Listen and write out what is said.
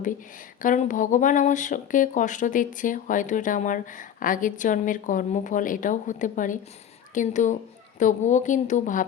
কারণ ভগবান আমাকে কষ্ট দিচ্ছে, হয়তো এটা আমার আগের জন্মের কর্মফল, এটাও হতে পারে। কিন্তু তবুও কিন্তু।